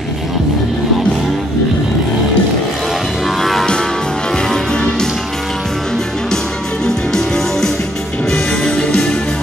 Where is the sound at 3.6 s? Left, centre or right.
Centre.